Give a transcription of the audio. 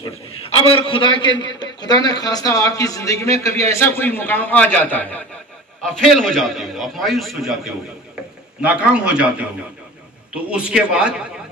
अब अगर खुदा न खास्ता आपकी जिंदगी में कभी ऐसा कोई मुकाम आ जाता है, आप फेल हो जाते हो, आप मायूस हो जाते हो, नाकाम हो जाते हो, तो उसके बाद।